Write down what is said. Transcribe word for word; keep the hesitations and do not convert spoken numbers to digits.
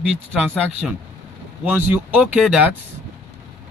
Transaction. Once you okay that,